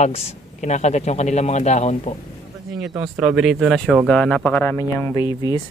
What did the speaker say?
Bugs, kinakagat yung kanilang mga dahon po. Pansin nyo itong strawberry ito na Shoga, napakarami niyang babies.